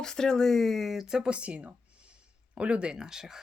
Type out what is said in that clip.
Обстріли — це постійно у людей наших.